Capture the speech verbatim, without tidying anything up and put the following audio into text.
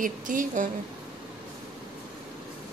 Kirti.